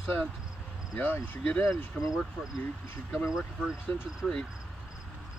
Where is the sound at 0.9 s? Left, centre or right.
Left.